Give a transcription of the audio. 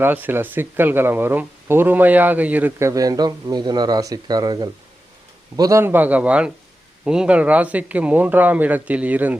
சில சிக்கல்களும் வரும். பொறுமையாக இருக்க வேண்டும் மிதுன ராசிக்காரர்கள். புதன் பகவான் உங்கள் ராசிக்கு மூன்றாம் இடத்தில் இருந்து.